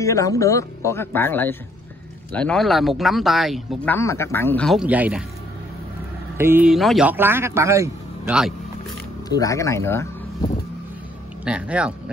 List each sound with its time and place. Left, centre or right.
0.0 s speech: centre
6.3 s speech: centre
9.3 s speech: centre
11.4 s speech: centre